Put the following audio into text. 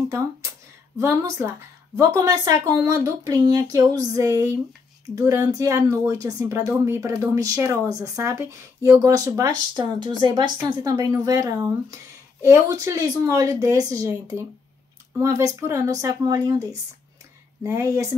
Então, vamos lá. Vou começar com uma duplinha que eu usei durante a noite, assim, para dormir cheirosa, sabe? E eu gosto bastante, usei bastante também no verão. Eu utilizo um óleo desse, gente, uma vez por ano eu saco um olhinho desse, né? E esse